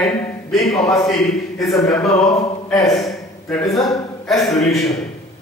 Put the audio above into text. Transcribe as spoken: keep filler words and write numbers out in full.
And B comma C is a member of S, that is a S relation.